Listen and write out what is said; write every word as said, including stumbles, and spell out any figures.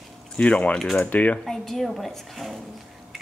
You don't want to do that, do you? I do, but it's cold.